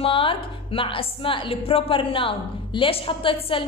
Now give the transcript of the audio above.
Mark مع أسماء ال proper noun. ليش حطيت سلمى؟